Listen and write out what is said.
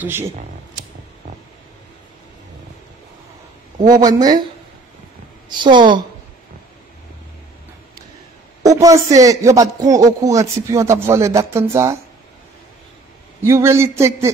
Touche. Ou konprann mwen? So, ou panse yo pat kon okouran Ti Piyon t ap vòlè dat tann sa? You really think.